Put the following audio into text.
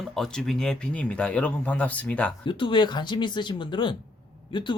어쭈비니의 비니입니다. 여러분 반갑습니다. 유튜브에 관심 있으신 분들은 유튜브